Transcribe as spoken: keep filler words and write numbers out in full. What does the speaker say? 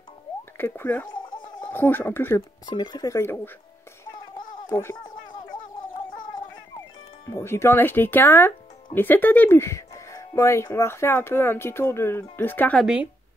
Quelle couleur? Rouge. En plus, c'est mes préférés, le rouge. Bon, j'ai bon, j'ai pu en acheter qu'un, mais c'est un début. Bon, allez, on va refaire un peu un petit tour de, de scarabée.